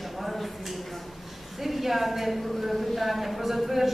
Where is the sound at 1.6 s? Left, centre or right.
Centre.